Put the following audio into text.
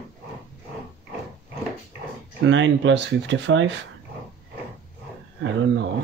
9 plus 55, I don't know.